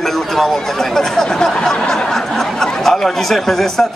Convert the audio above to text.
È l'ultima volta che vengo. Allora Giuseppe, sei stato